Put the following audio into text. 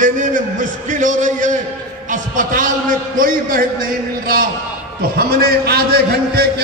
लेने में मुश्किल हो रही है, अस्पताल में कोई बेड नहीं मिल रहा, तो हमने आधे घंटे के।